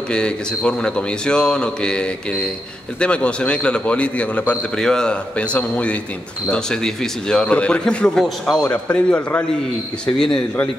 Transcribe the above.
Que se forme una comisión o que el tema es cuando se mezcla la política con la parte privada pensamos muy distinto, entonces es difícil llevarlo adelante. Pero por ejemplo vos ahora, previo al rally que se viene, el rally